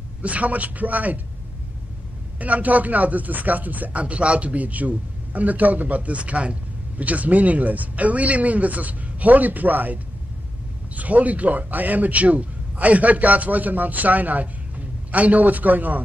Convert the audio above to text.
With how much pride. And I'm talking now this disgusting, I'm proud to be a Jew. I'm not talking about this kind, which is meaningless. I really mean this is holy pride. It's holy glory. I am a Jew. I heard God's voice on Mount Sinai. I know what's going on.